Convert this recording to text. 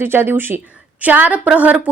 दिवशी 4 प्रहर.